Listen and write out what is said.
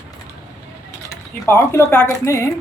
ఈ పావు కిలో ప్యాకెట్ని